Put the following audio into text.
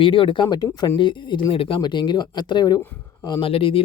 Video എടുക്കാൻ പറ്റും, ഫ്രണ്ടിൽ ഇരുന്ന് എടുക്കാൻ പറ്റും. എങ്കിലും അത്രയൊരു നല്ല രീതിയിൽ.